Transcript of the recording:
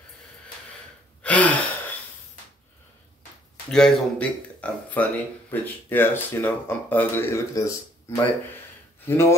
You guys don't think I'm funny, which, yes, you know, I'm ugly. Look at this. You know what?